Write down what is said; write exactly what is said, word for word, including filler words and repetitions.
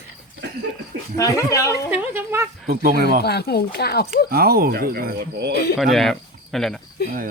หาคือเก่า ตรงๆเลยบ่ กลางวงเก้า เอ้า ก็นี่แหละครับนั่นแหละนะ เออ